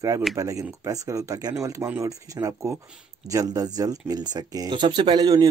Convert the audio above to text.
और bell icon को press करो ताकि आने वाले तमाम नोटिफिकेशन आपको जल्द अज जल्द मिल सके। तो सबसे पहले जो न्यूज़।